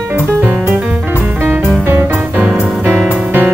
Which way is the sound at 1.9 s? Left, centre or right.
Right.